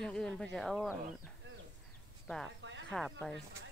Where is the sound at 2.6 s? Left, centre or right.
Right.